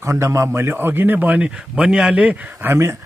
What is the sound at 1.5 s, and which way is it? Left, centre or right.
Speech, centre.